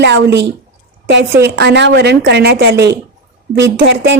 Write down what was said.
लावली. त्याचे अनावरण करण्यात आले. विद्यार्थ्यांनी.